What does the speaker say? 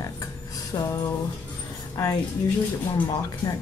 So I usually get more mock neck.